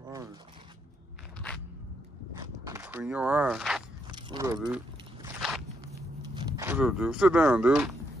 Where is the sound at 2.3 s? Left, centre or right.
Centre.